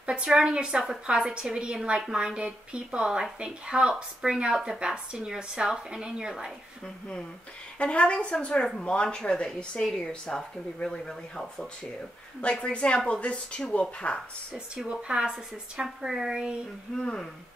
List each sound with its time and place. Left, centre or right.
0.0 s a woman's voice: centre
7.8 s speech: left
14.5 s a woman's voice: centre
16.9 s speech: centre